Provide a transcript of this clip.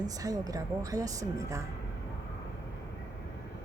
사욕이라고 하였습니다.